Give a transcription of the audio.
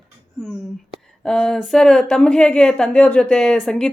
Sir, ತಮ್ಗೆ ಹೇಗೆ ತಂದೆಯವ್ರ ಜೊತೆ ಸಂಗೀತ?